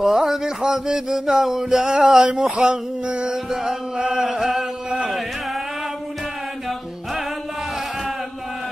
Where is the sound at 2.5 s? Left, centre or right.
Right.